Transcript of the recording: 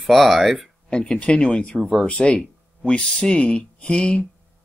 5 and continuing through verse 8, we see he